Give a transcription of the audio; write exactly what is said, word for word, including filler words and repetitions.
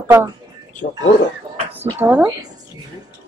Socorro. Socorro?